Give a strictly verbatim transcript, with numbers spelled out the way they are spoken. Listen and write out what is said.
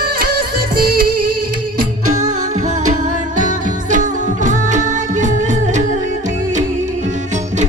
સતી અખંડ સૌભાગ્યવતી.